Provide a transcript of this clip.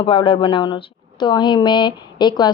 Powder બનાવવાનો છે. તો અહીં મેં એક.